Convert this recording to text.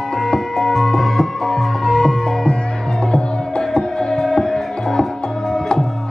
(no speech)